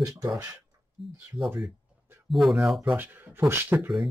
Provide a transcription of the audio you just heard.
This brush, it's a lovely worn out brush for stippling.